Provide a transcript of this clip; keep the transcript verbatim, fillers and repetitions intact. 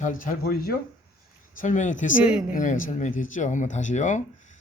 잘, 잘 보이죠? 설명이 됐어요? 네, 네. 네, 설명이 됐죠? 한번 다시요.